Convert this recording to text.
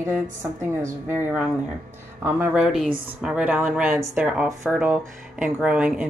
Something is very wrong there. All my rhodies, my Rhode Island Reds, they're all fertile and growing in